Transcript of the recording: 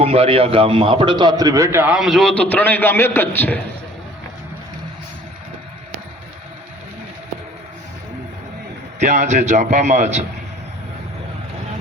કુંભારિયા ગામમાં. આપણે તો આ ત્રિભેટે આમ જુઓ તો ત્રણેય ગામ એક જ છે. ત્યાં આજે ઝાંપામાં જ.